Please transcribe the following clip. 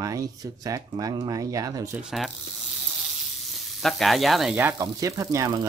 Máy xước sát, bán máy giá theo xước sát. Tất cả giá này giá cộng ship hết nha mọi người.